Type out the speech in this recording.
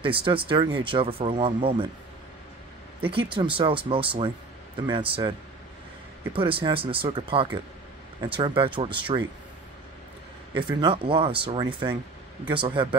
They stood staring at each other for a long moment. They keep to themselves mostly, the man said. He put his hands in his slicker pocket and turned back toward the street. If you're not lost or anything, I guess I'll head back.